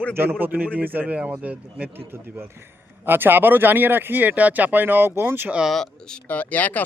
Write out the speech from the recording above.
জনপ্রতিনিধি হিসাবে আমাদের নেতৃত্ব দিবে আর কি। আচ্ছা, আবারও জানিয়ে রাখি, এটা চাঁপাইনবাবগঞ্জ ১।